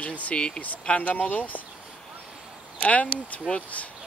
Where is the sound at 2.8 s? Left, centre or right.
Left.